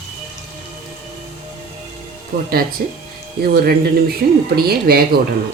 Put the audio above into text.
போட்டாச்சு. இது ஒரு 2 நிமிஷம் இப்படியே வேக விடணும்.